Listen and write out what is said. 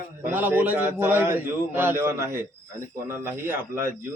तुम्हाला बोलायचं बोला इकडे. प्रत्येकाचा जीव मौल्यवान आहे आणि कोणालाही आपला जीव.